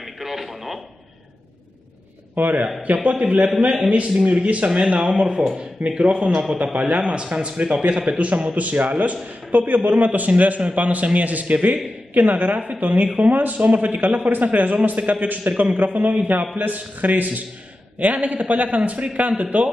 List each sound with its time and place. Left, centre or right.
0.0 s radio: centre
2.4 s a man's voice: right
2.8 s a man's voice: right